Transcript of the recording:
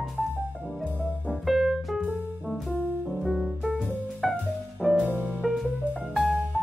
(no speech)